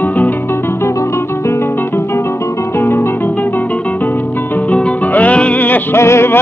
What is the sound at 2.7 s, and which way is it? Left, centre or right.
Guitar, left.